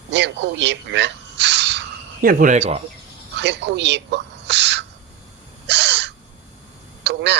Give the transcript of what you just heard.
เฮียนครูอีฟแหม เฮียนผู้ใดก่อ เฮียนครูอีฟบ่ ทุ่งนา